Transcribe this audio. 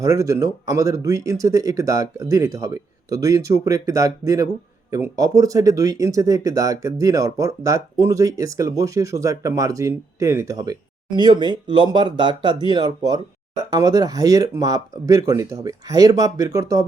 ঘরের জন্য আমাদের 2 ইঞ্চিতে একটি দাগ দিয়ে নিতে হবে। তো 2 ইঞ্চি উপরে একটি দাগ দিয়ে নেব এবং অপর সাইডে 2 ইঞ্চিতে একটি দাগ দিয়ে নেওয়ার পর দাগ অনুযায়ী স্কেল বসিয়ে সোজা একটা মার্জিন টেনে নিতে হবে। নিয়মে লম্বার দাগটা দিয়ে নেওয়ার পর আমাদের হাইয়ের মাপ বের করে নিতে হবে। হাইয়ের মাপ বের করতে হবে।